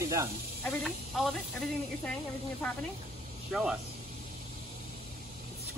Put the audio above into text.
Done. Everything? All of it? Everything that you're saying? Everything that's happening? Show us.